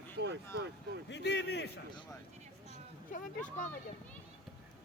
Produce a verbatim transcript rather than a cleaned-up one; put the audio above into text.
Стой, стой, стой. Иди, Миша! Что мы пешком идем?